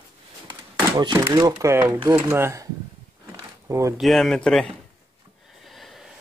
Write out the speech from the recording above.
Очень легкая, удобная. Вот диаметры.